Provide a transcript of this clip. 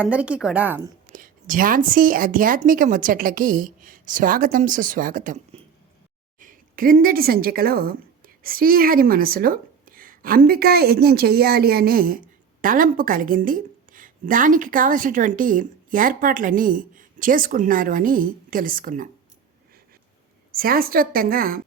అందరికీ కూడా ఝాన్సీ ఆధ్యాత్మిక ముచ్చట్లకి స్వాగతం, సుస్వాగతం. క్రిందటి సంచికలో శ్రీహరి మనసులో అంబికా యజ్ఞం చెయ్యాలి అనే తలంపు కలిగింది. దానికి కావలసినటువంటి ఏర్పాట్లని చేసుకుంటున్నారు అని తెలుసుకున్నాం. శాస్త్రోక్తంగా.